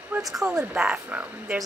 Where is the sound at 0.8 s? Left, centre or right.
Right.